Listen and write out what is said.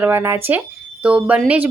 કરવાના છે. તો બંને જ.